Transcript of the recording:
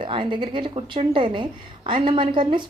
ఆయన దగ్గరికి వెళ్ళి కూర్చుంటేనే ఆయన మనకు అన్ని.